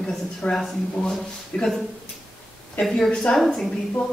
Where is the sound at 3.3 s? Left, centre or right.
Left.